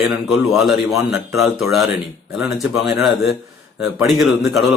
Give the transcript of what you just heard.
பயனன்கொல் வாலறிவான் நற்றால் தொழாரெனின். எல்லாம் நினைச்சுப்பாங்க, என்னடா அது படிக்கிறது வந்து கடவுளை.